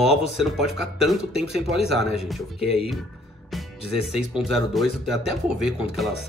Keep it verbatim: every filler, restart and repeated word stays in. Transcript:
Novos, você não pode ficar tanto tempo sem atualizar, né, gente? Eu fiquei aí dezesseis ponto zero dois, eu até vou ver quanto que elas